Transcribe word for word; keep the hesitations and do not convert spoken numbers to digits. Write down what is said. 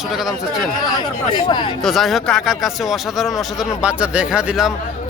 টাকা দাম চাচ্ছেন। তো যাই হোক, কাকার কাছে অসাধারণ অসাধারণ বাচ্চা দেখা দিলাম।